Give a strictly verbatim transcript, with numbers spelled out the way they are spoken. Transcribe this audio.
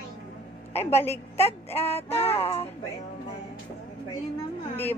Ay, baligtad ata. Hindi naman. Hindi.